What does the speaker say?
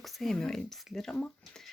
Sevmiyor elbiseleri ama.